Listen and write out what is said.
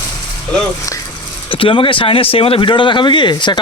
Hello, তুই আমাকে সাইনের সেই মতো ভিডিওটা দেখাবি কি? সে।